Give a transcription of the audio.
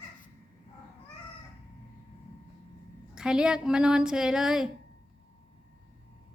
ใครเรียกมานอนเฉยเลย